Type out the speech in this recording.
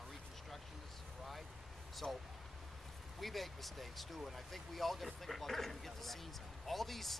Reconstructionists arrived. So we make mistakes too, and I think we all got to think about this when we get the scenes. All these.